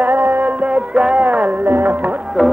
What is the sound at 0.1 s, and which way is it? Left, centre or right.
Music, right.